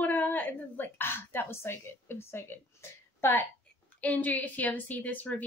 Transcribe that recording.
And then like, that was so good. It was so good. But Andrew, if you ever see this review,